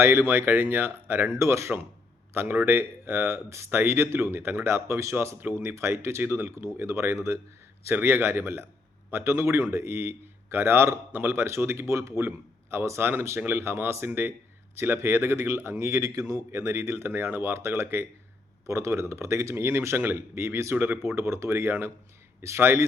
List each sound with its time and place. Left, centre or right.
0.0 s a man's voice: right
1.4 s a man's voice: right
2.3 s a man's voice: right
5.1 s a man's voice: right
20.7 s a man's voice: right
21.0 s a man's voice: right
21.7 s a man's voice: right